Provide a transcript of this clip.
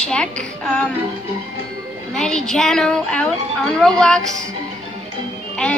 Check Matty Jano out on Roblox.